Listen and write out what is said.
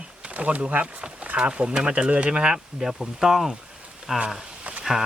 ทุกคนดูครับ ขาผมเนี่ยมันจะเลื่อยใช่ไหมครับ เดี๋ยวผมต้อง หา